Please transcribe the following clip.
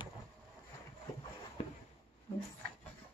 Yes.